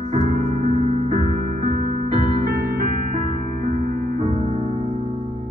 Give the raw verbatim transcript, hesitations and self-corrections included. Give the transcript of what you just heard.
(no speech)